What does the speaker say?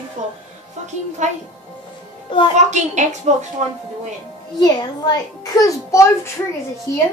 For fucking play, like fucking Xbox One for the win. Yeah, like, because both triggers are here.